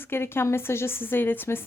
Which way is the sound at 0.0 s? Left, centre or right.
Left.